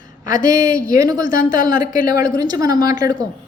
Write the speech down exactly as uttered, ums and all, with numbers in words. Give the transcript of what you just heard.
అదే ఏనుగుల దంతాలు నరుక్కెళ్ళే వాళ్ళ గురించి మనం మాట్లాడుకోం.